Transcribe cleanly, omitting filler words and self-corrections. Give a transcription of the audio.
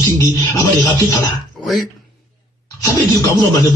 Singe a bara i xa fe fala. Oui. Ça veut dire que a mu nɔma.